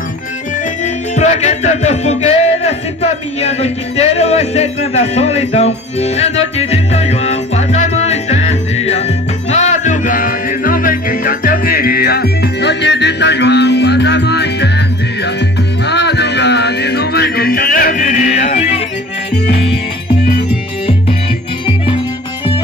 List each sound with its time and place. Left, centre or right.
1.1 s music: left
15.9 s music: left
21.6 s music: left